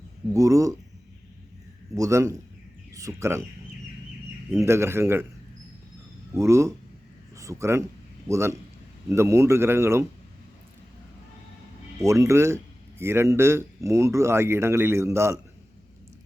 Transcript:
குரு, புதன், சுக்கிரன் இந்த கிரகங்கள், குரு, சுக்கிரன், புதன் இந்த மூன்று கிரகங்களும் 1, 2, 3 ஆகிய இடங்களில் இருந்தால்.